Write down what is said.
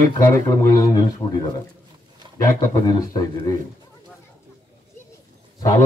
ಕಾರ್ಯಕ್ರಮಗಳೆಲ್ಲ ನಿಲ್ಲಿಸ್ಬಿಟ್ಟಿದ್ದಾರೆ. ಯಾಕಪ್ಪ ನಿಲ್ಲಿಸ್ತಾ ಇದ್ದೀರಿ? ಸಾಲ.